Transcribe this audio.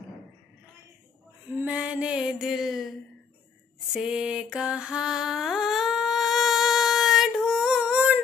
मैंने दिल से कहा।